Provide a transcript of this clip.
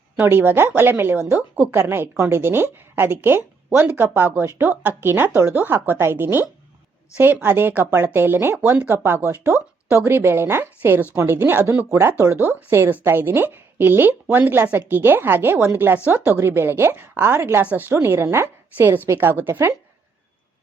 ನೋಡಿ, ಇವಾಗ ಒಲೆ ಮೇಲೆ ಒಂದು ಕುಕ್ಕರ್ನ ಇಟ್ಕೊಂಡಿದ್ದೀನಿ. ಅದಕ್ಕೆ 1 ಕಪ್ ಆಗುವಷ್ಟು ಅಕ್ಕಿನ ತೊಳೆದು ಹಾಕೋತಾ ಇದ್ದೀನಿ. ಸೇಮ್ ಅದೇ ಕಪ್ ಅಳತೆಯಲ್ಲೇ 1 ಕಪ್ ಆಗುವಷ್ಟು ತೊಗರಿ ಬೇಳೆನ ಸೇರಿಸ್ಕೊಂಡಿದ್ದೀನಿ. ಅದನ್ನು ಕೂಡ ತೊಳೆದು ಸೇರಿಸ್ತಾ ಇದ್ದೀನಿ. ಇಲ್ಲಿ 1 ಗ್ಲಾಸ್ ಅಕ್ಕಿಗೆ ಹಾಗೆ 1 ಗ್ಲಾಸು ತೊಗರಿ ಬೇಳೆಗೆ 6 ಗ್ಲಾಸಷ್ಟು ನೀರನ್ನು ಸೇರಿಸಬೇಕಾಗುತ್ತೆ ಫ್ರೆಂಡ್.